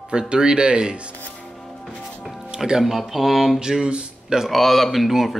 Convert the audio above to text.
For 3 days. I got my palm juice. That's all I've been doing for